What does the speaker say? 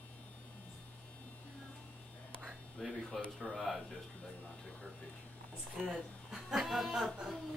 Libby closed her eyes yesterday when I took her picture. That's good.